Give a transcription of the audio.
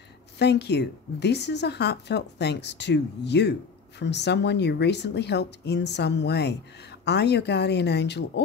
Thank you. This is a heartfelt thanks to you from someone you recently helped in some way. I, your guardian angel,